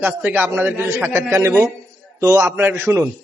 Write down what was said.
কাছ থেকে আপনাদের কিছু সাক্ষাৎকার নেব, তো আপনারা একটু শুনুন।